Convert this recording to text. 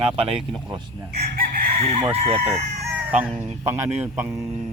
Nga pala yung kinukross niya. Gilmore sweater. Pang ano yun, pang.